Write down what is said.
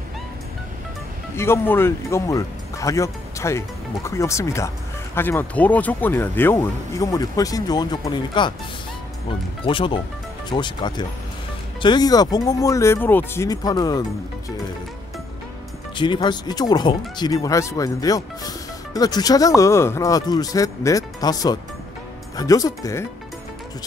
이 건물, 이 건물 가격 차이 뭐 크게 없습니다. 하지만 도로 조건이나 내용은 이 건물이 훨씬 좋은 조건이니까 한번 보셔도 좋으실 것 같아요. 자, 여기가 본 건물 내부로 진입하는 이제 이쪽으로 진입을 할 수가 있는데요. 일단 주차장은 하나, 둘, 셋, 넷, 다섯, 한 6대.